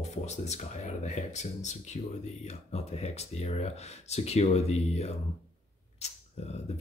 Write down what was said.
Force this guy out of the hex and secure the, not the hex, the area, secure the